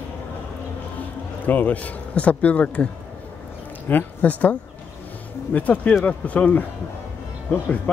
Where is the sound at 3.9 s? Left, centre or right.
Left.